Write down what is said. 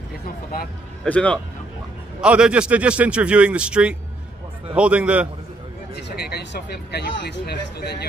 It's not for that. Is it not? Oh, they're just interviewing the street, holding the. It's okay. Can you stop film? Can you please help to the